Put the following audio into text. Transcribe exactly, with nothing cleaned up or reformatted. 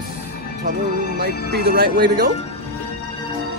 Tunnel might be the right way to go.